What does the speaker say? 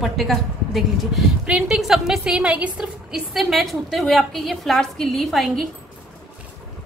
दुपट्टे का देख लीजिए, प्रिंटिंग सब में सेम आएगी, सिर्फ इससे मैच होते हुए आपके ये फ्लावर्स की लीफ आएंगी।